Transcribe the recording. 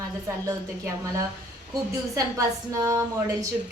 माझं चाललं होतं की आम्हाला खूप दिवसांपासनं मॉडेल शूट.